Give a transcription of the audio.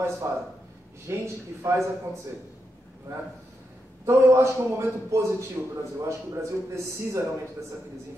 Mais fazem. Gente que faz acontecer, né? Então eu acho que é um momento positivo para o Brasil. Eu acho que o Brasil precisa realmente dessa crise.